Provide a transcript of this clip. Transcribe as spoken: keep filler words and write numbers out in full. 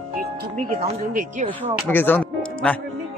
他没给当真的，第二说没给装，来。